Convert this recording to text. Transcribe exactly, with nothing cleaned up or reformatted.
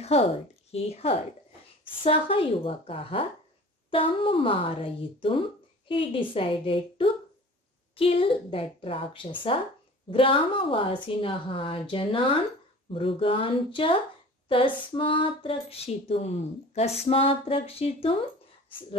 Heard, he heard. ಸಹ ಯುವಕಃ ತಂ ಮಾರಯಿತುಂ, he decided to kill that Rakshasa. ಗ್ರಾಮವಾಸಿನಃ ಜನಾನ್ ಮೃಗಾನ್ ಚ ತಸ್ಮಾತ್ ರಕ್ಷಿತುಂ. ಕಸ್ಮಾತ್ ರಕ್ಷಿತುಂ?